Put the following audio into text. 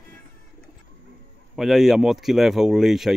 Olha aí a moto que leva o leite aí.